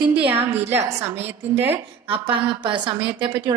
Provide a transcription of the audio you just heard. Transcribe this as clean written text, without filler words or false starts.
ആ വില, സമയത്തിന്റെ ആ സമയത്തെ പറ്റിയുള്ള.